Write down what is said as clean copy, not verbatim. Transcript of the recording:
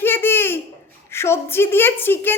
দিই, সবজি দিয়ে চিকেন।